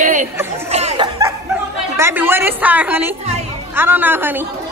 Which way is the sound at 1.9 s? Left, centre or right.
Centre.